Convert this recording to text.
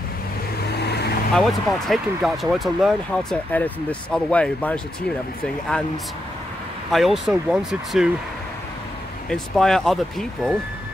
I wanted to partake in Gacha. I wanted to learn how to edit in this other way, manage the team and everything. And I also wanted to inspire other people.